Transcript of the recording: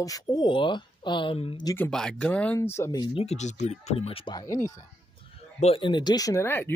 Or you can buy guns. I mean, you could just pretty much buy anything. But in addition to that, you